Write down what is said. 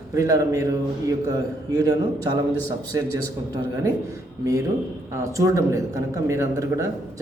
ప్రియులారా, మీరు ఈ యొక్క వీడియోను చాలామంది సబ్స్క్రైబ్ చేసుకుంటున్నారు, కానీ మీరు చూడడం లేదు. కనుక మీరందరూ కూడా.